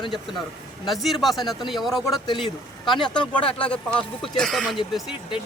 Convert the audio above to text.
చెప్తున్నారు. నజీర్ బాస్ అని అతను ఎవరో కూడా తెలియదు, కానీ అతను కూడా అట్లాగే పాస్బుక్ చేస్తామని చెప్పేసి డెడ్.